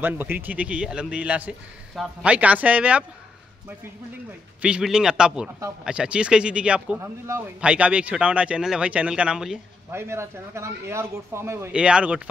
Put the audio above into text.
बकरी थी देखिए ये अल्हम्दुलिल्लाह से। भाई कहाँ से आए हुए आप? मैं फिश बिल्डिंग भाई। Fish building Attapur. अच्छा, चीज़ कैसी दिखी आपको? अल्हम्दुलिल्लाह भाई। भाई का भी एक छोटा मोटा चैनल है भाई, चैनल का नाम बोलिए। भाई मेरा चैनल का नाम AR goat farm है भाई। AR goat.